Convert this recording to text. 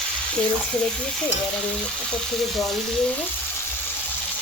তেল ছেড়ে দিয়েছে, এবার আমি উপর থেকে জল দিয়ে দেবো।